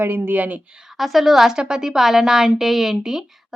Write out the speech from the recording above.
పడింది అని. అసలు రాష్ట్రపతి పాలన అంటే ఏంటి?